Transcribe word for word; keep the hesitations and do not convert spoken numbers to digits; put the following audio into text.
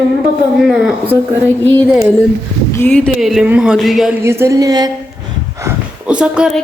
Babamla uzaklara gidelim. Gidelim hadi gel gezelim. Uzaklara.